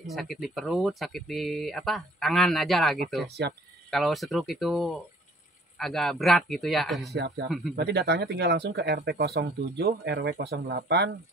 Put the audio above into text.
Sakit di perut, sakit di apa tangan aja lah gitu. Oke, siap. Kalau stroke itu agak berat gitu ya. Oke, siap, siap. Berarti datangnya tinggal langsung ke RT 07 RW 08.